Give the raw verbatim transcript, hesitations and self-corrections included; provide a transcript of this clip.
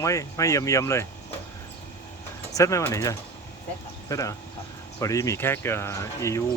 ไม่ไม่เยี่ยมเยี่ยมเลย เซ็ตไหมวันนี้จ้ะ เซ็ตครับ เซ็ตเหรอ พอดีมีแค่ อี ยู.